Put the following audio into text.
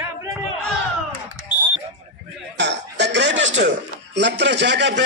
The greatest Natra Jacob.